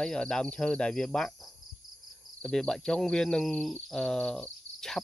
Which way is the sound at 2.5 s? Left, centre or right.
Centre.